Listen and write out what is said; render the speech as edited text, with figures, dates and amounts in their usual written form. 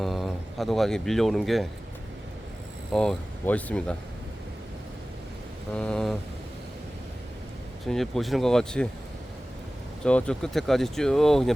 파도가 이게 밀려오는 게 멋있습니다. 지금 이제 보시는 것 같이 저쪽 끝에까지 쭉 그냥.